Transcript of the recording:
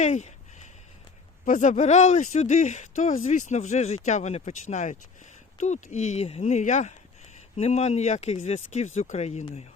Позабирали сюди, то, звісно, вже життя вони починають тут і нема ніяких зв'язків з Україною.